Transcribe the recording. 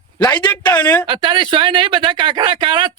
લાઈ દે તને. અત્યારે શોય નહીં, બધા કાકરા કાળા જ.